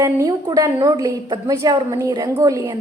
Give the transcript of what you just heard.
ನೀವು ಕೂಡ ನೋಡ್ಲಿ ಪದ್ಮಜ ಅವ್ರ ಮನಿ ರಂಗೋಲಿ.